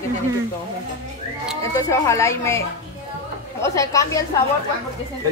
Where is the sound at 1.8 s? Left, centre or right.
Centre.